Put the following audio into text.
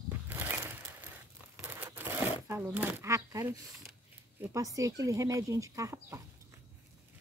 Falou, não, ácaros. Eu passei aquele remedinho de carrapato.